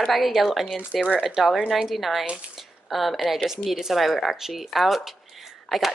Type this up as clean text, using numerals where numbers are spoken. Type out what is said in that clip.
A bag of yellow onions. They were $1.99, and I just needed some. I were actually out. I got